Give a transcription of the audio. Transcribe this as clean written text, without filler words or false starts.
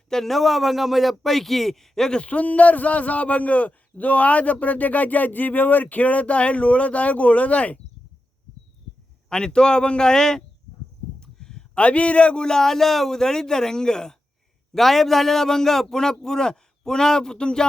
त्या 9 अभंगामध्ये पैकी एक सुंदरसा असा अभंग जो आज प्रत्येकाच्या जिभेवर खेळत आहे, लोळत आहे, घोळत आहे, आणि तो अभंग आहे अबीर गुलाल उधळीत रंग. गायब झालेला अभंग पुन्हा पुन्हा पुन्हा तुमच्या.